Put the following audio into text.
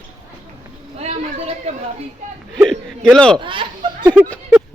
গেল।